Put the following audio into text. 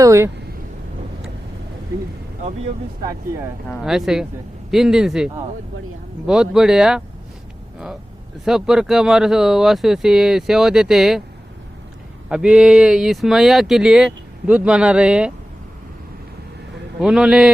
हुए? अभी अभी स्टार्ट किया है। ऐसे 3 दिन से। हाँ। बहुत बढ़िया। सब परिक्रमा वासियों से सेवा देते हैं। अभी इस मैया के लिए दूध बना रहे हैं। उन्होंने।